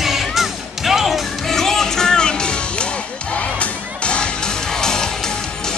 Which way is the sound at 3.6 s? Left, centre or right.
Left.